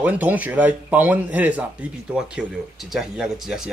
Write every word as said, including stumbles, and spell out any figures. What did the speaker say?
阮同学来帮阮彼个啥，比比拄仔捡著一只鱼仔，阁一只虾。